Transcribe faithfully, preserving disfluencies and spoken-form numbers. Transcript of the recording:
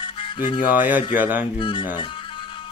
Dünyaya gələn gündən.